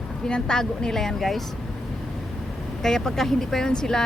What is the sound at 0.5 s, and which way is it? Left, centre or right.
Speech, centre.